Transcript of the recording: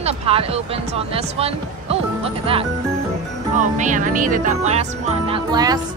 The pot opens on this one. Oh, look at that. Oh man, I needed that last one. That last